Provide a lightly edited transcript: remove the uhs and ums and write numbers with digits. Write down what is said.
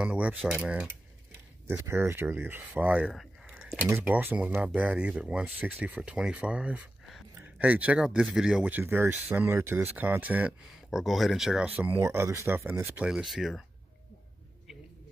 On the website, man. This Paris jersey is fire. And this Boston was not bad either. 160 for 25. Hey, check out this video, which is very similar to this content, or go ahead and check out some more other stuff in this playlist here.